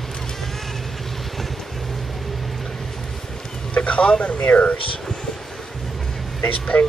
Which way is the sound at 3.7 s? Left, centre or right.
Left.